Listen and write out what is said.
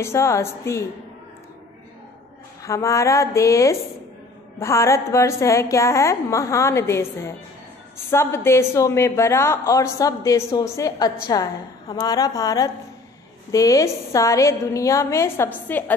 अस्ति। हमारा देश भारतवर्ष है, क्या है? महान देश है, सब देशों में बड़ा और सब देशों से अच्छा है। हमारा भारत देश सारे दुनिया में सबसे।